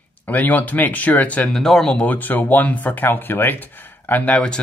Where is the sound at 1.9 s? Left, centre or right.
Left.